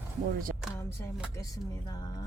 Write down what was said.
모르죠. 감사해 먹겠습니다.